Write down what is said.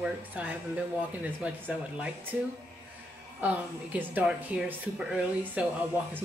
Work, so I haven't been walking as much as I would like to. It gets dark here super early, so I walk as